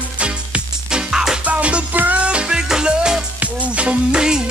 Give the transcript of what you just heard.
I found the perfect love for me.